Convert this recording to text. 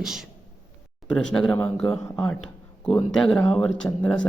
प्रश्न क्रमांक 8. कोणत्या ग्रहावर चंद्रासारखे?